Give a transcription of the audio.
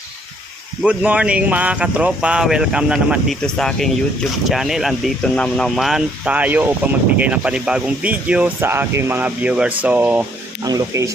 Good morning, mga katropa! Welcome na naman dito sa aking YouTube channel. Andito na naman tayo upang magbigay ng panibagong video sa aking mga viewers. So, ang location